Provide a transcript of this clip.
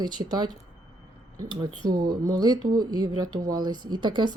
Читати цю молитву і врятувались. І таке.